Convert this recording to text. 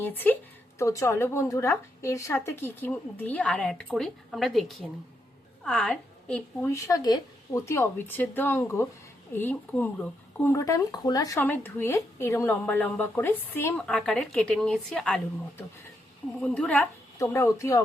নিয়েছি। তো চলো বন্ধুরা, এর সাথে কি কি দিই আর অ্যাড করি আমরা দেখিয়ে নিই। আর এই পুঁই শাকের অতি অবিচ্ছেদ্য অঙ্গ এই কুমড়ো। কুমড়োটা আমি খোলার সময় ধুয়ে এরম লম্বা লম্বা করে সেম আকারের কেটে নিয়েছি আলুর মতো। বন্ধুরা, তোমরা অতি